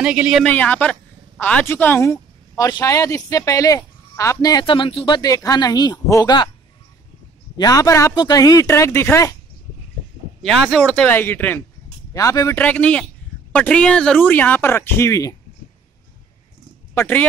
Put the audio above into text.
के लिए मैं यहाँ पर आ चुका हूँ और शायद इससे पहले आपने ऐसा मंसूबा देखा नहीं होगा। यहाँ पर आपको कहीं ट्रैक दिख रहा है? यहाँ से उड़ते हुए आएगी ट्रेन। यहाँ पे भी ट्रैक नहीं है, पटरियां जरूर यहाँ पर रखी हुई हैं, पटरियां।